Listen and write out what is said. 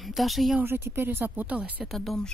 Даже я уже теперь и запуталась, это дом.